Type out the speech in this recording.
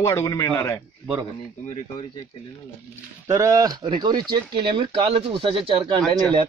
वाढवून मिळणार आहे. बरोबर. आणि तुम्ही रिकव्हरी चेक केली ना? तर रिकव्हरी चेक केली आम्ही कालच, ऊसाच्या चार कांड्या नेल्यात.